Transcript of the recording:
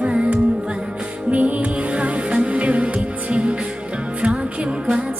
วันวันนี้ลองฟังดูอีกทีมันเพราะขึ้นกว่า